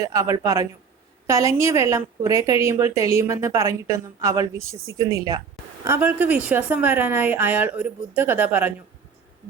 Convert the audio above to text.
അവൾ പറഞ്ഞു. കലങ്ങിയ വെള്ളം കുറെ കഴിയുമ്പോൾ തെളിയുമെന്ന് പറഞ്ഞിട്ടൊന്നും അവൾ വിശ്വസിക്കുന്നില്ല. അവൾക്ക് വിശ്വാസം വരാനായി അയാൾ ഒരു ബുദ്ധകഥ പറഞ്ഞു.